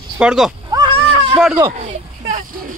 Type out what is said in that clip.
Spot go, spot go.